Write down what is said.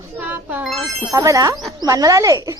పాపనా? మన్మరాలే.